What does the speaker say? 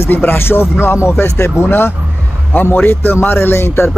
Din Brașov, nu am o veste bună. A murit marele interpret.